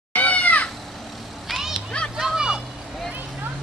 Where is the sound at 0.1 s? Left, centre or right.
Left.